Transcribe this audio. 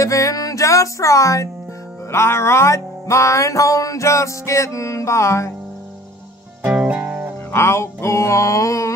Living just right, but I write mine on just getting by. And I'll go on.